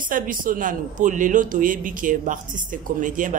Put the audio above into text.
Biso nanu, mpo lelo toyebi ke baartiste comédien.